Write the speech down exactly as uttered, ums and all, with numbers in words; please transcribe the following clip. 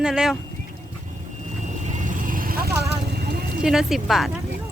เร็ว เอาสองอัน ชิ้นละสิบบาท